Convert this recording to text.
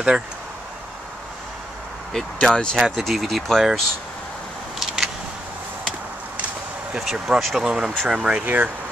It does have the DVD players. Got your brushed aluminum trim right here.